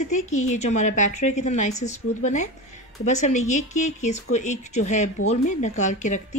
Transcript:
थे कि ये जो हमारा बैटर है कितना nice and smooth बना है। तो बस हमने ये किया कि इसको एक जो है बोल में निकाल के रख।